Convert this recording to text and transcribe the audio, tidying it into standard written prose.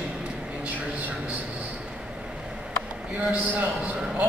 In church services. We ourselves are